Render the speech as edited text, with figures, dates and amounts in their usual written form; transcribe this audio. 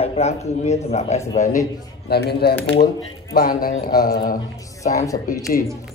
95គឺមានសម្រាប់ S7 នេះដែលមាន RAM 4បាននឹង 32 GB។